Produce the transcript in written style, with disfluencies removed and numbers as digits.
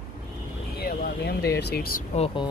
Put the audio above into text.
ये अब आ गए हम रेयर सीट्स। ओहो।